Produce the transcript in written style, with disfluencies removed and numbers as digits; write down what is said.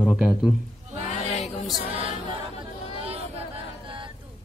Wabarakatuh. Waalaikumsalam.